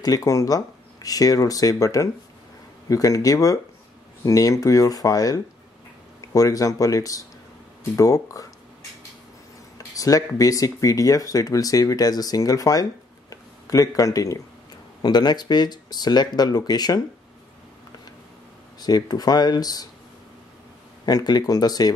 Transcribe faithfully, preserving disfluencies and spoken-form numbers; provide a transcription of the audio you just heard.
Click on the share or save button. You can give a name to your file. For example, it's doc. Select basic P D F, so it will save it as a single file. Click continue. On the next page, select the location, save to files, and click on the save.